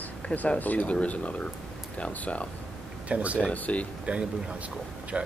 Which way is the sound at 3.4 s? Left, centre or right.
Left.